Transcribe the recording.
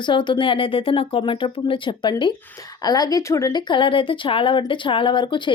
అవుతుంది అనేది అయితే నాకు కామెంట్ రూపంలో చెప్పండి. అలాగే చూడండి, కలర్ అయితే చాలా అంటే చాలా వరకు.